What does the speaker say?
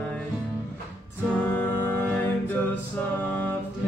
Time does softly.